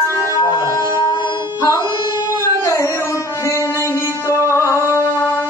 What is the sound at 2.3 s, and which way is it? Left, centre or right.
Music, left.